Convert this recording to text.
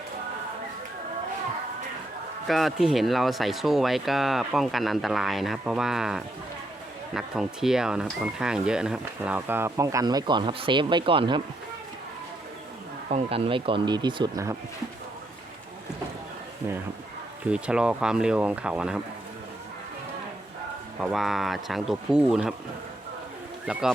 ก็ที่เห็นเราใส่โซ่ไว้ก็ป้องกันอันตรายนะครับ เพราะว่า นักท่องเที่ยวนะครับค่อนข้างเยอะนะครับ เราก็ป้องกันไว้ก่อนครับ save ไว้ก่อนครับ ป้องกันไว้ก่อนดีที่สุดนะครับ เนี่ยครับคือชะลอความเร็วของเขานะครับ เพราะว่าช้างตัวผู้นะครับ แล้วก็